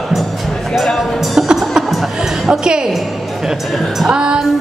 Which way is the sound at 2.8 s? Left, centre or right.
Centre.